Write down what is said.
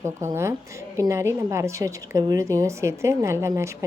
சேர்த்துக்கோங்க. பின்னாடி நம்ம அரைச்சி வச்சுருக்க விழுதையும் சேர்த்து நல்லா மேஷ் பண்ணி.